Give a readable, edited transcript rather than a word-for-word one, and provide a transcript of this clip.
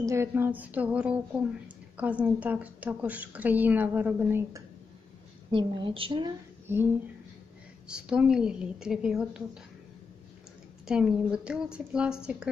19-го року. Вказано також країна-виробник Німеччина і 100 мл його тут. В темній бутилці пластиковій.